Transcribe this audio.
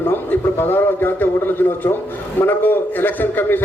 ఇప్పుడు 16వ జాతీయ ఓటర్ల దినోత్సవం. మనకు ఎలక్షన్ కమిషన్.